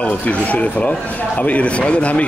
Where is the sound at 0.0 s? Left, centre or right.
Left.